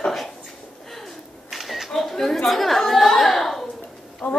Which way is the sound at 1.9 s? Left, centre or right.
Centre.